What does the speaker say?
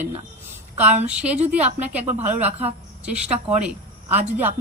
না, কারণ সে যদি আপনাকে একবার ভালো রাখার চেষ্টা করে আর যদি আপনি